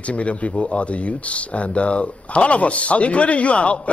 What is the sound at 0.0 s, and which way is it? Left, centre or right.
Speech, left.